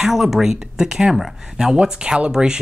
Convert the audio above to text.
Calibrate the camera. Now, what's calibration?